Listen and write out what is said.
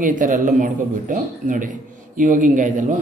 ಈ ಥರ ಎಲ್ಲ ಮಾಡ್ಕೊಬಿಟ್ಟು ನೋಡಿ, ಇವಾಗ ಹಿಂಗಾಯ್ತಲ್ವ.